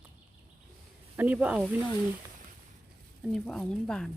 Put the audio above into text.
อันนี้บ่เอาพี่น้องนี่ อันนี้บ่เอามันบาน